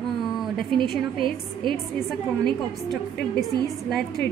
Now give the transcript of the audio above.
Definition of AIDS. AIDS is a chronic obstructive disease, life threatening.